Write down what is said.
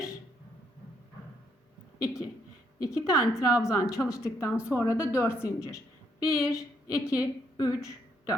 2. 2 tane trabzan çalıştıktan sonra da 4 zincir. 1, 2, 3, 4.